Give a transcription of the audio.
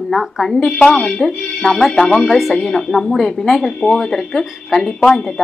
கண்டிப்பாக வந்து நம்ம தவங்கள் செய்யணும். நம்முடைய வினைகள் போவதற்கு கண்டிப்பாக இந்த